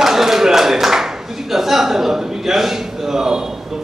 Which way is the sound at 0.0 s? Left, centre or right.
Centre.